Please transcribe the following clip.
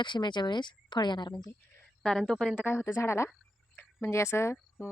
लक्ष्मीच्या वेळेस फळ येणार म्हणजे, कारण तोपर्यंत काय होतं झाडाला म्हणजे असं.